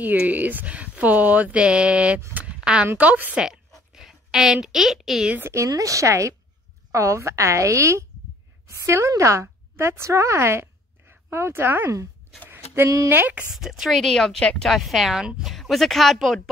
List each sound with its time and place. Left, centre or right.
0.0 s speech: right
2.3 s a sound: centre
3.0 s speech: right
3.9 s a woman's voice: centre
5.4 s a woman's voice: right
5.7 s a woman's voice: right
12.4 s a sound: right
13.5 s speech: centre
14.7 s speech: centre
15.5 s speech: centre